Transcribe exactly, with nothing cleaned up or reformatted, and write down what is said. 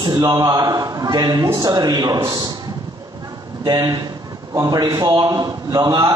Longer than most other rivers, than comparative form longer.